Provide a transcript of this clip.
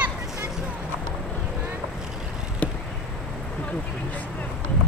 Go, please.